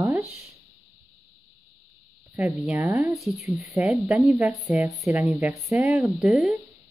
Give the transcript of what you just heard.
Très bien, c'est une fête d'anniversaire. C'est l'anniversaire de